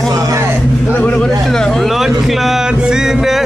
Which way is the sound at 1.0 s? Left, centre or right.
Centre.